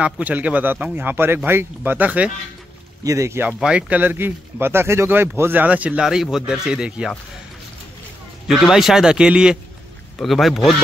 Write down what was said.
आपको चल के बताता हूँ। यहाँ पर एक भाई बतख है, ये देखिए आप, वाइट कलर की बतख है जो कि भाई बहुत ज़्यादा चिल्ला रही है बहुत देर से। ये देखिए आप, जो कि भाई शायद अकेली है, तो भाई बहुत।